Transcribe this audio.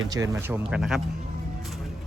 เชิญมาชมกันนะครับ